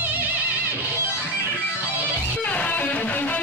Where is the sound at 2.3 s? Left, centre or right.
Left.